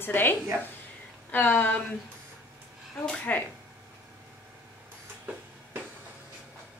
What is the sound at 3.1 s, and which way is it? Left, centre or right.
Speech, left.